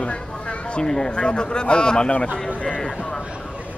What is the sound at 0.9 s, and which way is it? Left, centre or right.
Speech, centre.